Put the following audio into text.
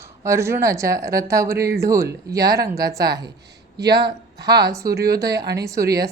अर्जुनाच्या रथावरील ढोल या रंगाचा आहे. हा सूर्योदय आणि सूर्यास्त.